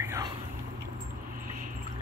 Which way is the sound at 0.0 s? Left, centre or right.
Centre.